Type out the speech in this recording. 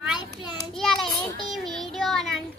Hi friends, ఇవాళ ఏంటి video అని అంటే.